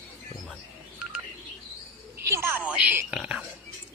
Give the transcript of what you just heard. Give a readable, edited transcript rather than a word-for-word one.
ประมาณ 信道模式。